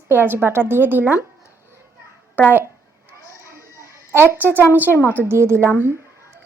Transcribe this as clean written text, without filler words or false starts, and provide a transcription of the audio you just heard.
পেঁয়াজ বাটা দিয়ে দিলাম, প্রায় 1 চা চামচের মতো দিয়ে দিলাম।